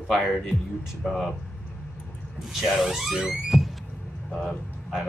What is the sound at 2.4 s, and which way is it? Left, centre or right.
Speech, centre.